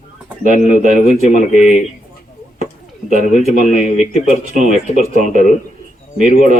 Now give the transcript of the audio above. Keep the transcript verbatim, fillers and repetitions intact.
దాన్ని దాని గురించి మనకి దాని గురించి మనల్ని వ్యక్తపరచడం వ్యక్తపరుస్తూ ఉంటారు. మీరు కూడా.